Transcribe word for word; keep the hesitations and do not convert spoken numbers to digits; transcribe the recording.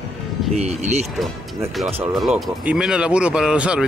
Y, y listo, no es que lo vas a volver loco. Y menos laburo para los árbitros.